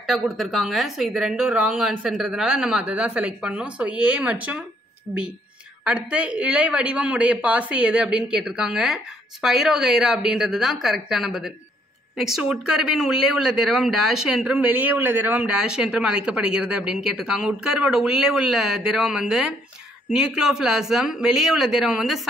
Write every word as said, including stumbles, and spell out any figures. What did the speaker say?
கரெக்டாக கொடுத்துருக்காங்க. ஸோ இது ரெண்டும் ராங் ஆன்சர்ன்றதுனால நம்ம அதை தான் செலக்ட் பண்ணணும். ஸோ ஏ மற்றும் பி. அடுத்து இலை வடிவம் உடைய பாசி எது அப்படின்னு கேட்டிருக்காங்க. ஸ்பைரோகைரா அப்படின்றது தான் கரெக்டான பதில். நெக்ஸ்ட் உட்கருவின் உள்ளே உள்ள திரவம் டேஷ் என்றும் வெளியே உள்ள திரவம் டேஷ் என்றும் அழைக்கப்படுகிறது அப்படின்னு கேட்டிருக்காங்க. உட்கருவோட உள்ளே உள்ள திரவம் வந்து நியூக்ளியோபிளாசம், வெளியே உள்ள திரவம் வந்து.